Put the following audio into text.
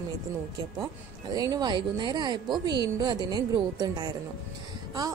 സമയത്ത് നോക്കിയപ്പോൾ. അത് കഴിഞ്ഞ് വൈകുന്നേരം ആയപ്പോൾ വീണ്ടും അതിന് ഗ്രോത്ത് ഉണ്ടായിരുന്നു. ആ.